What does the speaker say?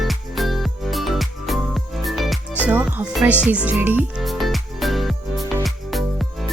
So Afresh is ready.